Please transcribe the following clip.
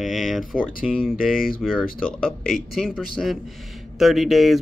And 14 days, we are still up 18%. 30 days,